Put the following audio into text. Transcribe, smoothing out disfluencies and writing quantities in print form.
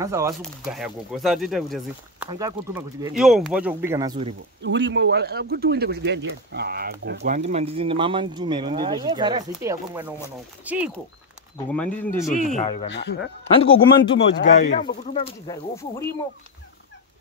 Nhasi havasi kugaya gogo, saka toita kuti sei? Angakutuma kuchigayo. Iwo mubva wacho kubika nhasi uripo? Urimo kuti uende kuchigayo ndiyani? Ah, gogo, handi manditi mama nditumero ndiende kuchigayo. Vhara zipi yako mwana womwana wako. Chiiko? Gogo, manditi ndiende kuchigayo kana. Handi gogo mandituma kuchigayo here? Handinambo kutuma kuchigayo. Ufu hurimo.